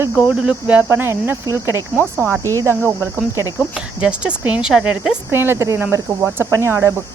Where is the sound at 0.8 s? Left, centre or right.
Right.